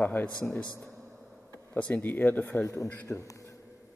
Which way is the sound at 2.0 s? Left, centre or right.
Left.